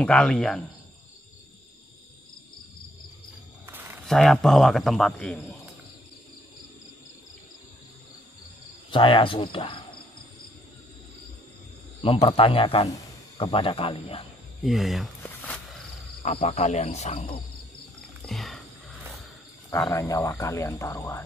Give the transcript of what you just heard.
Kalian saya bawa ke tempat ini. Saya sudah mempertanyakan kepada kalian. Iya, ya. Apa kalian sanggup? Iya. Karena nyawa kalian taruhan.